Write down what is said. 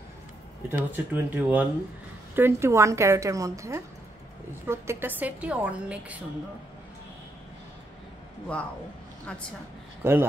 এটা হচ্ছে 21 ক্যারেটের মধ্যে। প্রত্যেকটা সেটই অনেক সুন্দর। ওয়াও, আচ্ছা। কারণ।